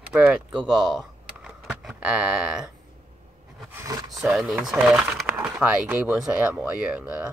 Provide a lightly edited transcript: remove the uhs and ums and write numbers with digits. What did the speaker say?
Bird 嗰個上鏈車係基本上一模一樣㗎啦。